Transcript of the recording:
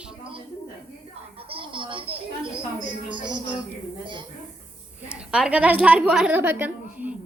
Falan dedim de. Ben de tam bilmiyorum. Onu gördüm mü ne dedi. Arkadaşlar, bu arada bakın.